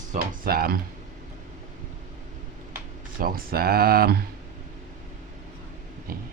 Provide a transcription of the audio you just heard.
23 23 นี่